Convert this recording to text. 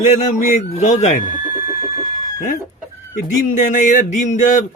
না মেয়ে বোঝাও যায় না। হ্যাঁ, এই ডিম দেয় না, এরা ডিম দেয়।